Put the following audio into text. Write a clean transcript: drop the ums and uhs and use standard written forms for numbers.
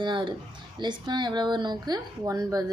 16. Less பண்ணால் எவ்வளோ வரும் நமக்கு? 9.